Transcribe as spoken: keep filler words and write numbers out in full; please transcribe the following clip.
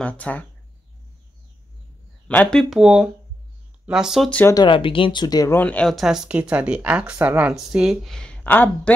Matter. My pipo, na so Theodora begin to dey run helter-skelter, dey ask around say abeg.